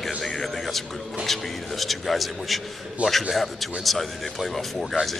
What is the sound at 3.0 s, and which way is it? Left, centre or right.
Speech, right.